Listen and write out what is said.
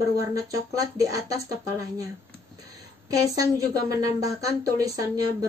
Berwarna coklat di atas kepalanya. Kaesang juga menambahkan tulisannya.